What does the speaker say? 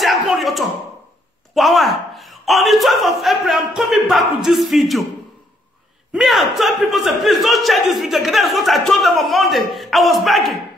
On the 12th of April, I'm coming back with this video. Me, I tell people, say, please don't share this video. That's what I told them on Monday. I was begging.